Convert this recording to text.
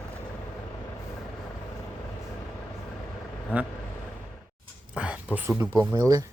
Посуду помили.